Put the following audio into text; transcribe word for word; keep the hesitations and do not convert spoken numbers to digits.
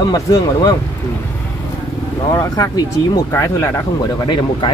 Âm mặt dương mà đúng không? Ừ. Nó đã khác vị trí một cái thôi là đã không mở được. Ở đây là một cái.